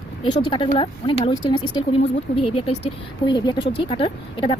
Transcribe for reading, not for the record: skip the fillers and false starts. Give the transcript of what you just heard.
এই সবজি কাটারগুলো অনেক ভালো, স্টেনলেস স্টিল, খুবই মজবুত, খুবই হেভি একটা স্টিল, খুবই হেভি একটা সবজি কাটার। এটা।